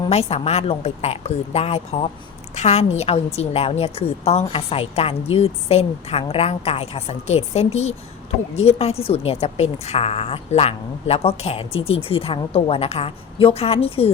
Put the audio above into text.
ไม่สามารถลงไปแตะพื้นได้เพราะท่านี้เอาจริงๆแล้วเนี่ยคือต้องอาศัยการยืดเส้นทั้งร่างกายค่ะ สังเกตเส้นที่ถูกยืดมากที่สุดเนี่ยจะเป็นขาหลังแล้วก็แขนจริงๆ คือทั้งตัวนะคะ โยคะนี่คือ